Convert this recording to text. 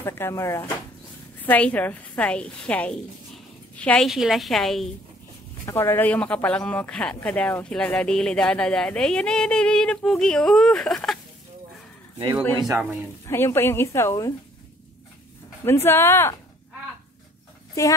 Sa camera. Shy, sir. Shy, shy. Shy sila, shy. Ako na daw yung makapalang mukha ka daw. Sila daw, dili daw, na daw. Ayan na, yan na, yan na, pugi, oh. Nay, huwag mo isama yun. Ayun pa yung isa, oh. Bunso! Say.